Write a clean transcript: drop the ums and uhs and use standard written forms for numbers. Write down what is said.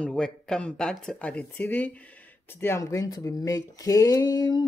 Welcome back to Addy TV. Today I'm going to be making